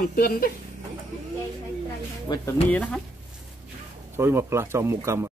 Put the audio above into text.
ទឿនទេវេទនាណាស់។ ជួយមកផ្លាស់ចំមុខកាមេ។